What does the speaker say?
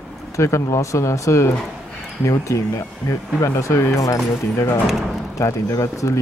这根螺丝呢是扭紧的，一般都是用来扭紧这个夹紧这个自立。